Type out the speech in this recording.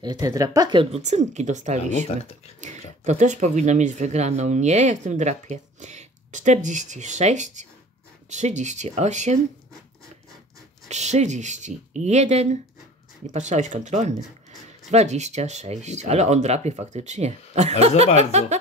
Te drapaki od Lucynki dostaliśmy. A, no tak, tak. To też powinno mieć wygraną, nie? Jak w tym drapie. 46, 38, 31. Nie patrzałeś kontrolny. 26, ale on drapie faktycznie. Aż za bardzo.